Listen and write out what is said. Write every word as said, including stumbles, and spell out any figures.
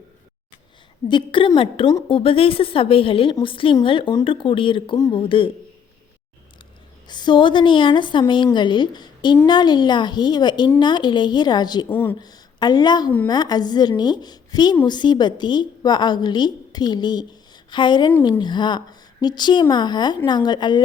திக்ரு மற்றும் உபதேச சபைகளில் முஸ்லிம்கள் ஒன்று கூடியிருக்கும் போது. சோதனையான சமயங்களில் இன்னா லில்லாஹி வ இன்னா இலைஹி ராஜிஊன், அல்லாஹும்ம அஜ்ர்னி ஃபீ முஸீபத்தி வ அஹ்லிஃப் லீ ஹைரன் மின்ஹா, நிச்சயமாக நாங்கள்.